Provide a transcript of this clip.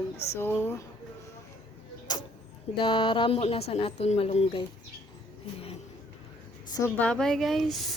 So, daramo na san aton malunggay. Ayan. So, bye-bye, guys.